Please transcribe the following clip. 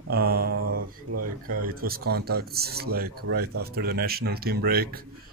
It was contacts like right after the national team break.